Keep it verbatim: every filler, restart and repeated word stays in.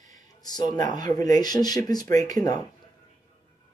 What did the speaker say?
So now her relationship is breaking up.